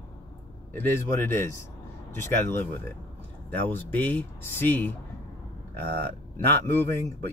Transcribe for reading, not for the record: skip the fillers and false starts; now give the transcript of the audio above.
It is what it is. Just got to live with it. That was B. C, not moving, but